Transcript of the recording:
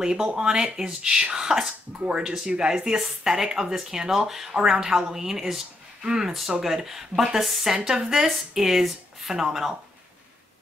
Label on it is just gorgeous, you guys. The aesthetic of this candle around Halloween is, it's so good. But the scent of this is phenomenal.